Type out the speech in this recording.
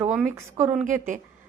Mix करून घेते.